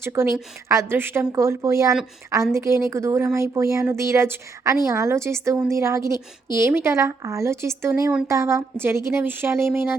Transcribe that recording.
అదృష్టం కోల్పోయాను, అందుకే నీకు దూరం అయిపోయాను ధీరజ్ అని ఆలోచిస్తూ ఉంది రాగిణి. ఏమిటలా ఆలోచిస్తూనే ఉంటావా? జరిగిన విషయాలేమైనా?